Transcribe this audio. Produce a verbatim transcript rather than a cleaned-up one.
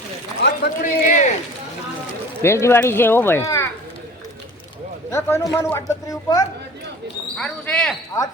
આઠ બત્રીસ. ભેજવાળી છે હો ભાઈ. એ કોઈનું માનું આઠ બત્રીસ ઉપર? સારું છે. આઠ.